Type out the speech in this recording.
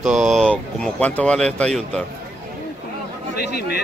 ¿Cómo cuánto vale esta yunta? 6,5.